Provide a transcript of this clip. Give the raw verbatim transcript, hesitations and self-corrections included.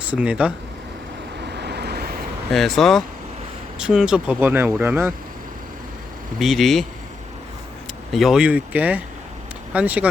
습니다. 그래서 충주 법원에 오려면 미리 여유 있게 한 시간.